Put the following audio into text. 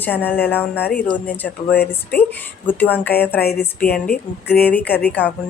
Channel. ఎలా ఉన్నారు? ఈరోజు నేను చెప్పబోయే రెసిపీ గుత్తి వంకాయ ఫ్రై రెసిపీ అండి. గ్రేవీ కర్రీ కాకుండా.